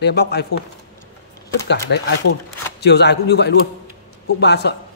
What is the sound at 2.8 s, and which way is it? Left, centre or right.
A man's voice, left.